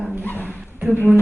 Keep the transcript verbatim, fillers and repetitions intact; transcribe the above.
합니다. 두 분.